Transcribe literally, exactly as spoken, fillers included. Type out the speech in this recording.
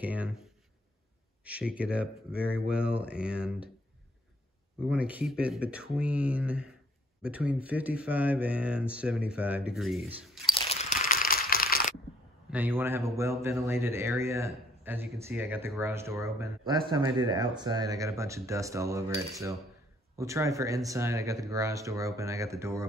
Can shake it up very well, and we want to keep it between, between fifty-five and seventy-five degrees. Now you want to have a well-ventilated area. As you can see, I got the garage door open. Last time I did it outside, I got a bunch of dust all over it, so we'll try for inside. I got the garage door open, I got the door